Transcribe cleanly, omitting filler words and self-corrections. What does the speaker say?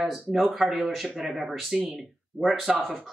No car dealership that I've ever seen works off of